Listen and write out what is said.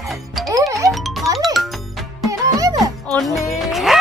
ඒ මේ මල්ලි පේනව නේද? ඔන්නේ.